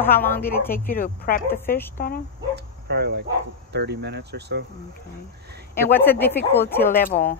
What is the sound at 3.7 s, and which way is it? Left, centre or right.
Speech, right.